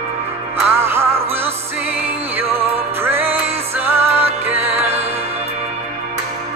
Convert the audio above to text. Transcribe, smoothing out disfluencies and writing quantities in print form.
My heart will sing your praise again.